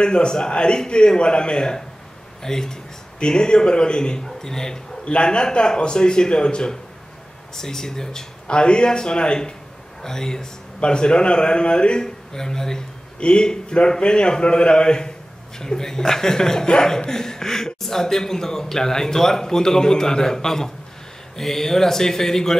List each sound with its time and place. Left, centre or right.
0.0 s a man's voice: left
5.0 s a man's voice: left; by 22.6 s centre